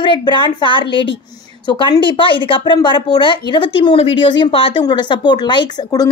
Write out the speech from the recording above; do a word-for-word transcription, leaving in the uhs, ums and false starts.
Favourite brand Fair Lady. So கண்டிப்பாக இதுக்கப்புறம் வரப்போகிற இருபத்தி மூணு வீடியோஸையும் பார்த்து உங்களோட சப்போர்ட், லைக்ஸ் கொடுங்க.